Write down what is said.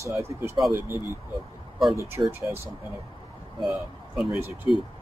I think there's probably maybe part of the church has some kind of fundraising too.